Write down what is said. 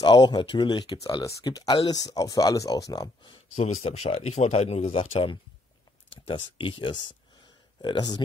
Auch, natürlich, gibt's alles. Gibt alles, für alles Ausnahmen. So wisst ihr Bescheid. Ich wollte halt nur gesagt haben, dass es mir